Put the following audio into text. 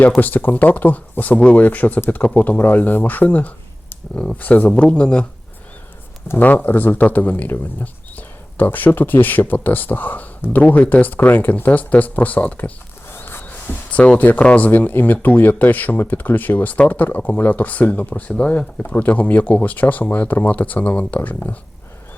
Якості контакту, особливо якщо це під капотом реальної машини, все забруднене, на результати вимірювання. Так, що тут є ще по тестах? Другий тест — cranking тест, тест просадки. Це от якраз він імітує те, що ми підключили стартер, акумулятор сильно просідає і протягом якогось часу має тримати це навантаження.